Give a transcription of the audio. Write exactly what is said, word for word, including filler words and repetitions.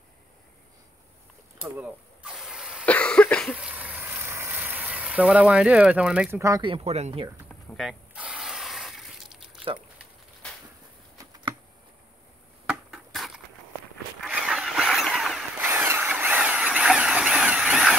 Put a little. So what I want to do is I want to make some concrete and pour it in here, okay? So.